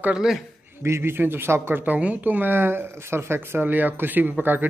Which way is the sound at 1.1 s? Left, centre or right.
Right.